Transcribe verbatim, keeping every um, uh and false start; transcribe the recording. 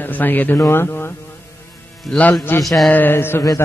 اسان کي ڏنو آهي. لالچي شاهه صوبيدار.